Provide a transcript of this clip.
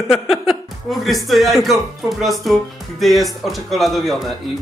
Ugryzł to jajko po prostu, gdy jest oczekoladowione i